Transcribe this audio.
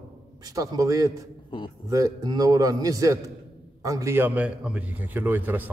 17 dhe në ora 20 Anglia me Amerikën. Kjo lojë interesante.